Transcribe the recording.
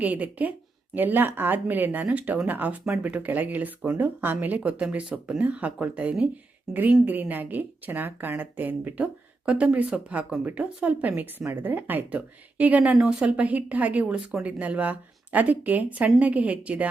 ಇದಕ್ಕೆ ಎಲ್ಲ ಆದಮೇಲೆ ನಾನು ಸ್ಟವ್ನ ಆಫ್ ಮಾಡಿಬಿಟ್ಟು ಕೆಳಗೆ ಇಳಿಸ್ಕೊಂಡು ಆಮೇಲೆ ಕೊತ್ತಂಬರಿ ಸೊಪ್ಪನ್ನು ಹಾಕ್ಕೊಳ್ತಾ ಇದ್ದೀನಿ. ಗ್ರೀನ್ ಗ್ರೀನಾಗಿ ಚೆನ್ನಾಗಿ ಕಾಣುತ್ತೆ ಅಂದ್ಬಿಟ್ಟು ಕೊತ್ತಂಬರಿ ಸೊಪ್ಪು ಹಾಕ್ಕೊಂಡ್ಬಿಟ್ಟು ಸ್ವಲ್ಪ ಮಿಕ್ಸ್ ಮಾಡಿದ್ರೆ ಆಯಿತು. ಈಗ ನಾನು ಸ್ವಲ್ಪ ಹಿಟ್ಟು ಹಾಗೆ ಉಳಿಸ್ಕೊಂಡಿದ್ನಲ್ವಾ, ಅದಕ್ಕೆ ಸಣ್ಣಗೆ ಹೆಚ್ಚಿದ.